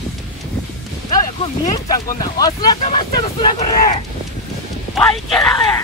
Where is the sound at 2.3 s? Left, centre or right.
Centre.